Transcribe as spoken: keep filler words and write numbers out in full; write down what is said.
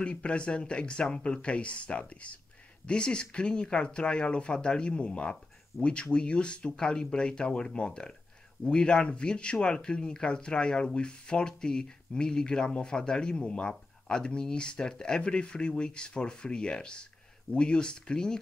Present example case studies. This is clinical trial of adalimumab, which we use to calibrate our model. We ran virtual clinical trial with forty milligrams of adalimumab administered every three weeks for three years. We used clinical